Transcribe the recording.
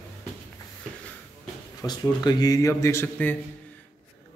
First floor का ये area आप देख सकते हैं।